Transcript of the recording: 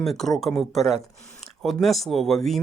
Кроками вперед. Одне слово, війна.